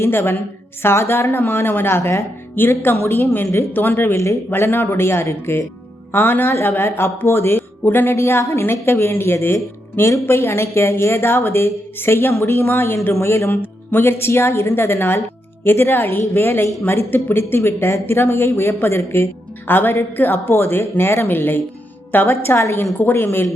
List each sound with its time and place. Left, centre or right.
0.0 s speech: left
19.6 s speech: left